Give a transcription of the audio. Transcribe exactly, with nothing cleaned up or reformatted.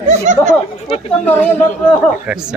കുറ്റം പറയല്ലോ.